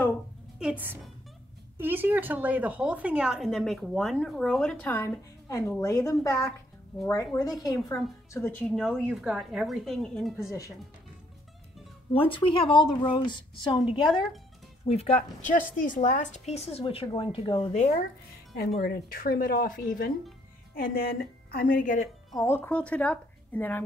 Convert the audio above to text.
So it's easier to lay the whole thing out and then make one row at a time and lay them back right where they came from so that you know you've got everything in position. Once we have all the rows sewn together, we've got just these last pieces which are going to go there, and we're going to trim it off even. And then I'm going to get it all quilted up, and then I'm